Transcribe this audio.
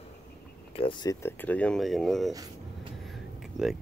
Casita, creo ya me llené de.